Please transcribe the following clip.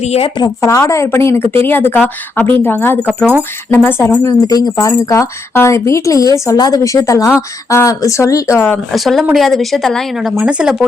பெரிய ஃப்ராடா இருப்பேன்னு எனக்கு தெரியாதுக்கா அப்படின்றாங்க. அதுக்கப்புறம் நம்ம சரவணன் வந்துட்டு இங்க பாருங்கக்கா, வீட்லயே சொல்லாத விஷயத்தெல்லாம் சொல்ல முடியாத விஷயத்தெல்லாம் என்னோட மனசுல போட்டு.